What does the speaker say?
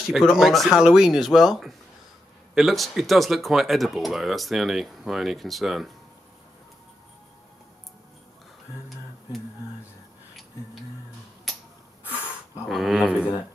You put it on at Halloween as well. It does look quite edible though. That's my only concern. Oh, lovely, isn't it?